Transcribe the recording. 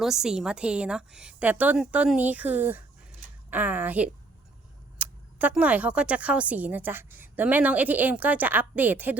รถสีมาเทเนาะแต่ต้นนี้คือ เห็ด สักหน่อยเขาก็จะเข้าสีนะจ๊ะเดี๋ยวแม่น้อง ATM ก็จะอัปเดตให้ดู